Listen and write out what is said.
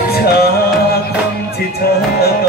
เธอคนที่เธอ